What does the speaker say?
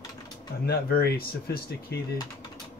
I'm not very sophisticated.